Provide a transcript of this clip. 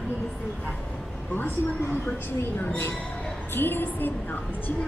お足元にご注意の上、黄色い線の内側。